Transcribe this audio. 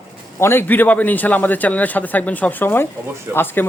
অনেক ভিডিও পাবেন ইনশাল্লাহ, আমাদের চ্যানেলের সাথে থাকবেন সবসময়। অবশ্যই। আজকে।